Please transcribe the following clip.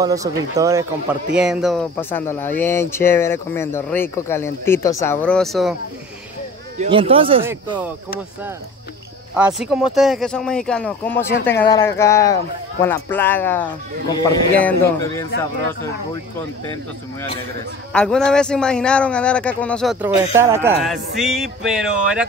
Los suscriptores compartiendo, pasándola bien, chévere, comiendo rico, calientito, sabroso. Y entonces, ¿cómo estás? Así como ustedes que son mexicanos, ¿cómo sienten andar acá con la plaga, compartiendo? Bien sabroso, muy contentos y muy alegres. ¿Alguna vez se imaginaron andar acá con nosotros, estar acá? Sí, pero era